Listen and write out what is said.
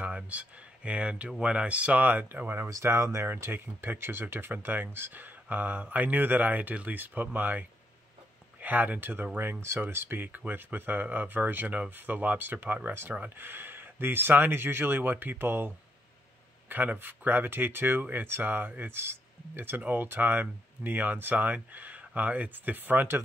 Times. And when I saw it, when I was down there and taking pictures of different things, I knew that I had at least put my hat into the ring, so to speak, with a version of the Lobster Pot restaurant. The sign is usually what people kind of gravitate to. It's an old-time neon sign. It's the front of